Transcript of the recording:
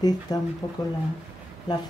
Un poco la.